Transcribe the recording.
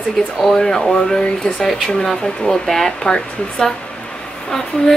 As it gets older and older, you can start trimming off like the little bad parts and stuff off of it.